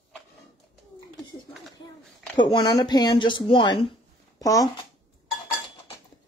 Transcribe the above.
This is my pan. Put one on a pan, just one. Paul.